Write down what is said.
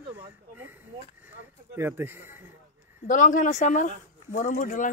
ইয়াতে। দলংখন আছে আমাৰ বৰমপুৰ দলং।